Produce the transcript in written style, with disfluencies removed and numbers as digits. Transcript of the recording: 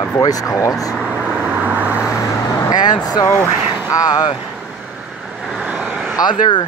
Voice calls. And so other